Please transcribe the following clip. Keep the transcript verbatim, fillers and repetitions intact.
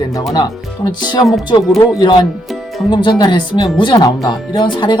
된다거나 또는 취업 목적으로 이러한 현금 전달했으면 무죄가 나온다, 이런 사례가.